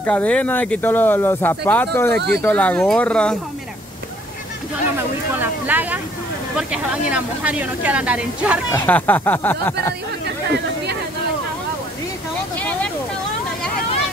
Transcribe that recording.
Cadena, se quitó los zapatos, se quitó la gorra. Dijo, mira, yo no me voy con la plaga porque se van a ir a mojar y yo no quiero andar en charco. No, pero dijo que hasta los pies no. Sí, está hondo, está hondo.